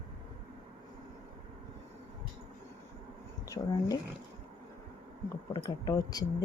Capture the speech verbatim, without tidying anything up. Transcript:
చూడండి, గుప్పుడు కట్ట వచ్చింది.